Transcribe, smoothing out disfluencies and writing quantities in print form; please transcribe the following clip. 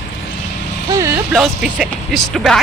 Full blouse ಪೀಸೆ ಇಷ್ಟು bag.